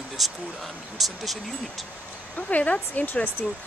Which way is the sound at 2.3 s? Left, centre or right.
Left.